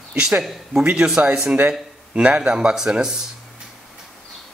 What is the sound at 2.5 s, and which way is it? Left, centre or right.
Speech, centre.